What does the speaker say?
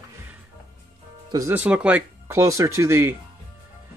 Does this look like closer to the